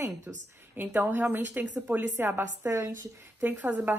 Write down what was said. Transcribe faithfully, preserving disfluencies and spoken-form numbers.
Então, realmente tem que se policiar bastante, tem que fazer bastante.